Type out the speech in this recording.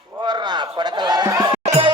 ఓర్నా కొడకలారా.